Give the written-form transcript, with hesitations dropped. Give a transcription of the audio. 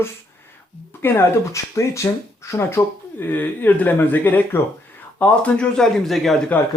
Genelde bu çıktığı için şuna çok irdelemenize gerek yok. Altıncı özelliğimize geldik arkadaşlar.